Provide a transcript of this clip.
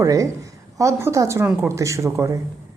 করে অদ্ভুত আচরণ করতে শুরু করে।